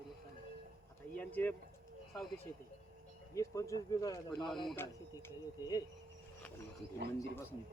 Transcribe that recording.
नुकसान आहे. आता यांचे सावती शेती 20-25 बिघा शेती काही होते. मंदिरपासून.